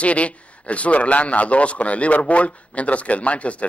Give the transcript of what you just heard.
City, el Sunderland a 2 con el Liverpool, mientras que el Manchester